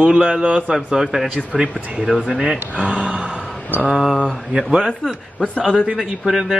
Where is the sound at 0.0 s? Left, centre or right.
Centre.